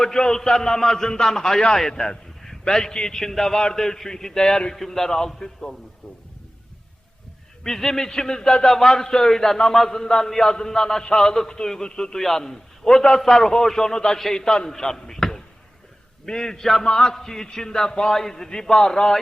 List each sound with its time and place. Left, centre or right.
0.0 s a man's voice: centre
7.6 s a man's voice: centre